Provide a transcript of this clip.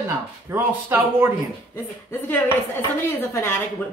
Now. You're all Star Wardian. This is good. If somebody is a fanatic,